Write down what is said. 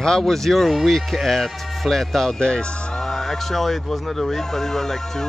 How was your week at Flatout Days? Actually, it was not a week, but it was like 2.